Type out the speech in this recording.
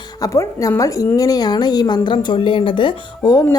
അപ്പോൾ നമ്മൾ ഇങ്ങനെയാണ് ഈ മന്ത്രം ചൊല്ലേണ്ടത്. ഓം.